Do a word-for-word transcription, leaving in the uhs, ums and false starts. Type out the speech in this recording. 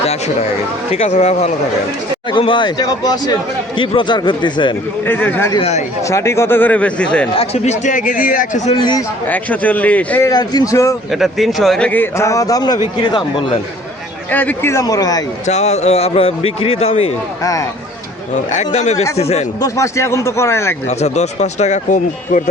চারশো টাকা কেজি। ঠিক আছে ভাই, ভালো থাকেন। আসসালামাইকুম ভাই, কি প্রচার করতেছেন? এই যে ষাটি ভাই। ষাটি কত করে বেচতেছেন? একশো বিশ টাকা কেজি, একশো চল্লিশ। একশো চল্লিশ। এইটা তিনশো। এটা তিনশো। এটা কি চাওয়া দাম না বিক্রি দাম বললেন? এটা বিক্রি দাম বড় ভাই। চাওয়া ও, আপনার বিক্রি দামই? হ্যাঁ। ও, এক দামে বেচতেছেন? দশ পাঁচ টাকা কম তো করাই লাগবে। আচ্ছা, দশ পাঁচ টাকা কম করতে।